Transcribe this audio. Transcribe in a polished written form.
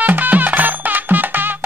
(no speech)